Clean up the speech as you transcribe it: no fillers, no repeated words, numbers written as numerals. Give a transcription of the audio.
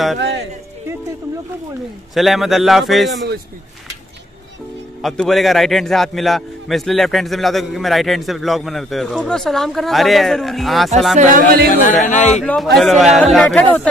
तुम लोग को बोले। चले अहमद, अल्लाह हाफिज। अब तू बोलेगा राइट हैंड से हाथ मिला, मैं इसलिए लेफ्ट हैंड से मिलाता हूँ क्योंकि मैं राइट हैंड से ब्लॉग बनाता हूँ। सलाम करना। अरे हाँ सलाम। चलो भाई, अल्लाह हाफिज।